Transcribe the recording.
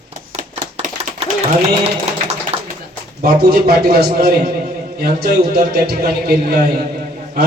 आणि बापूजी पाटील असणारे यांचाही उद्धार त्या ठिकाणी केलेला आहे.